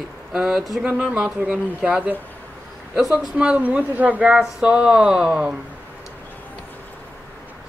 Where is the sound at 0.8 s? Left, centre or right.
Centre.